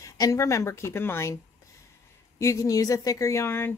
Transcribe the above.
And remember, keep in mind, you can use a thicker yarn.